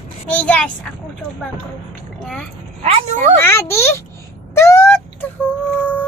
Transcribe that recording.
Nih guys, aku coba kerupuknya. Aduh. Sama di tutup.